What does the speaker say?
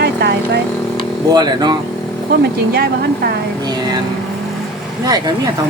ายตายไป บ่แหละเนาะ ความเป็นจริงยายบ่ทันตาย แม่น ยายกับเมียเฒ่า